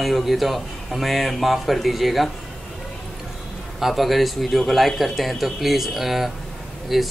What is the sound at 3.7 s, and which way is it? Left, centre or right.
A man's voice, centre.